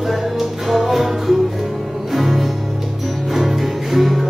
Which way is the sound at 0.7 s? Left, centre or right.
Centre.